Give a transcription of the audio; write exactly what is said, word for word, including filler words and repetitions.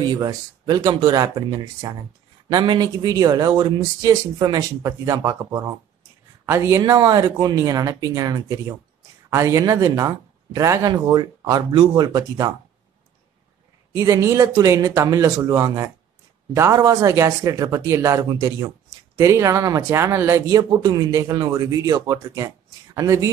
Viewers, welcome to Rapid Minutes channel. நம்ம இன்னைக்கு வீடியோவில் ஒரு மிஸ்டீரியஸ் இன்ஃபர்மேஷன் பற்றி தான் பார்க்க போகிறோம். அது என்னவா இருக்கும்னு நீங்கள் நினைப்பீங்கன்னு எனக்கு தெரியும். அது என்னதுன்னா dragon hole or blue hole பற்றி தான். இதை நீலத்துளைன்னு தமிழில் சொல்லுவாங்க. டார்வாசா கேஸ் கிரேட்டரை பற்றி எல்லாருக்கும் தெரியும். தெரியலனா நம்ம சேனலில் வியப்பூட்டும் விந்தைகள்னு ஒரு வீடியோ போட்டிருக்கேன். அந்த.